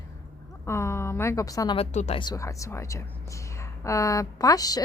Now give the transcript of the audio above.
A mojego psa nawet tutaj słychać, słuchajcie. Paź.